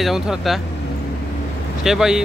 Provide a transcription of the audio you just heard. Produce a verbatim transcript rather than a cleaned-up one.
जाऊँ थोड़ा के भाई।